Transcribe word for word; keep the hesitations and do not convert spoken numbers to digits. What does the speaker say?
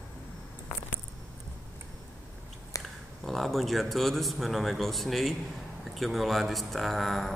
Olá, bom dia a todos. Meu nome é Glaucinei. Aqui ao meu lado está